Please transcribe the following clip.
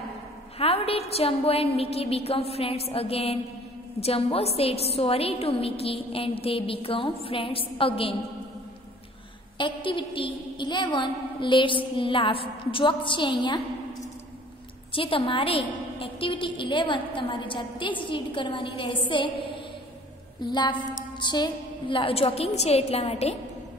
How did Jumbo and Mickey become friends again? Jumbo said sorry to Mickey and they become friends again. Activity 11, let's laugh. Joke છે અહીંયા, જે તમારે activity 11 તમારે જાતે જ read કરવાની રહેશે. લાફ છે, જોકિંગ છે એટલા માટે.